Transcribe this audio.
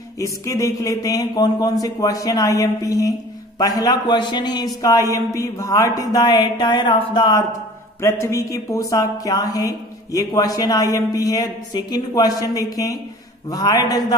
इसके देख लेते हैं कौन कौन से क्वेश्चन आईएमपी हैं। पहला क्वेश्चन है इसका IMP, what is the attire of the earth, पृथ्वी की पोशाक क्या है? ये क्वेश्चन आईएमपी है। सेकंड क्वेश्चन देखें, why does the